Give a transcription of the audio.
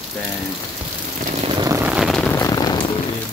Then